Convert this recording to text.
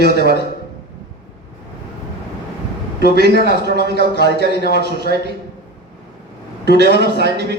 হতে পারে। To build an astronomical culture in our society, to develop scientific.